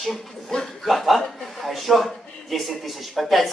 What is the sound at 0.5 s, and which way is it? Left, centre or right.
Speech, left.